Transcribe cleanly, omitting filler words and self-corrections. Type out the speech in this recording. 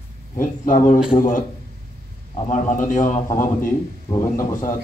Health ক্লাবৰ উদ্যোগত আমাৰ মাননীয় সভাপতি ৰবীন্দ্ৰ প্ৰসাদ।